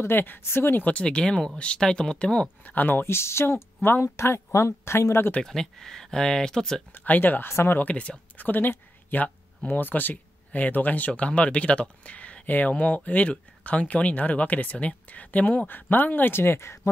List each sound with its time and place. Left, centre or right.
0.0 s speech: left
0.8 s speech: centre
2.4 s speech: left
5.4 s speech: centre
6.9 s speech: left
7.4 s speech: left
7.8 s speech: left